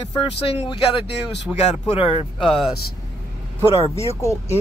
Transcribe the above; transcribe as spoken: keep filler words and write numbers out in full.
The first thing we gotta do is we gotta put our uh, put our vehicle in.